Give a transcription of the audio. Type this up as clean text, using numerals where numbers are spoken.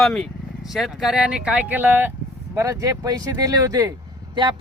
आम्ही शेतकऱ्यांनी काय केलं बरं, जे पैसे दिले होते त्या.